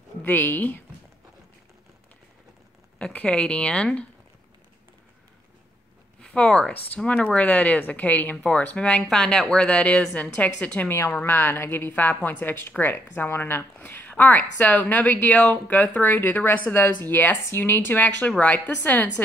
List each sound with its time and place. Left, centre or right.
0.2 s speech: left
3.0 s a woman's voice: centre
6.3 s a woman's voice: centre
10.9 s speech: left
11.9 s speech: left